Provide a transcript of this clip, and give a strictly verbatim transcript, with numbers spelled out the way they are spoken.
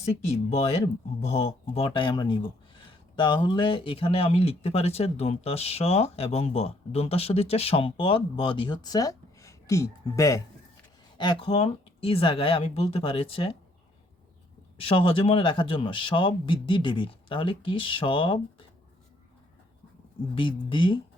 কি বয়ের ভ, বটাই আমরা নিব। তাহলে এখানে আমি লিখতে পারছি দন্তাস্য এবং ব। দন্তাস্য দিচ্ছে সম্পদ, ব দি হচ্ছে কি বে। এখন এই জায়গায় আমি বলতে পারছি সহজে মনে রাখার জন্য সব বৃদ্ধি ডেবিট। তাহলে কি সব বৃদ্ধি।